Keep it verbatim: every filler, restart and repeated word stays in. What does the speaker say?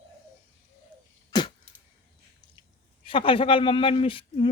সকাল সকাল মাম্মার।